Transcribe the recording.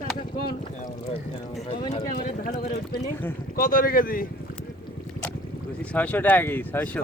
কত রে কেজি? 600 টাকা কেজি, 600।